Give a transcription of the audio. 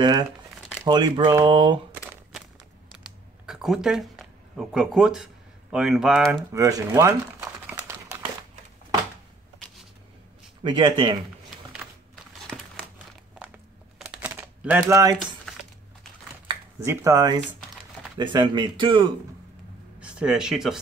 The Holybro Kakute or Kakute all-in-one version 1. We get in LED lights, zip ties. They sent me two sheets of